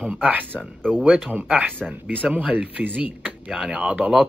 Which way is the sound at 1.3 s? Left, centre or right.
Right.